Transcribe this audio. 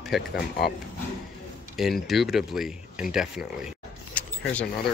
Pick them up. Indubitably and definitely. Here's another